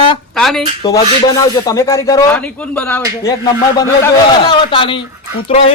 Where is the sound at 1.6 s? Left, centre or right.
Centre.